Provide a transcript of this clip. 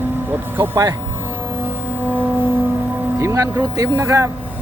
กดเข้าไป ทีมงานครูติ๋มนะครับ